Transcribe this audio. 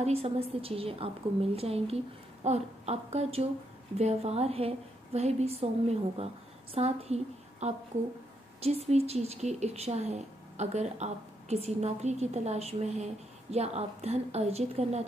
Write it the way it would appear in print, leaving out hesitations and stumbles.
सारी समस्त चीज़ें आपको मिल जाएंगी और आपका जो व्यवहार है वह भी सौम्य होगा। साथ ही आपको जिस भी चीज़ की इच्छा है, अगर आप किसी नौकरी की तलाश में हैं या आप धन अर्जित करना।